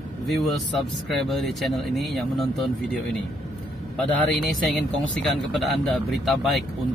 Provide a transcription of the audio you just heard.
Viewers, subscriber di channel ini yang menonton video ini. Pada hari ini saya ingin kongsikan kepada anda berita baik.